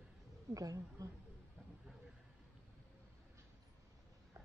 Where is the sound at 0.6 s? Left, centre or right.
Right.